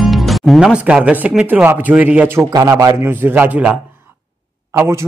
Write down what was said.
નમસ્કાર દર્શક મિત્રો, આપ જોઈ રહ્યા છો કાનાબાર ન્યૂઝ રાજુલા. આવો.